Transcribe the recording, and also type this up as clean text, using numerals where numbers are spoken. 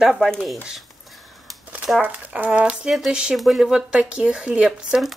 Болеешь. Так, а следующие были вот такие хлебцы.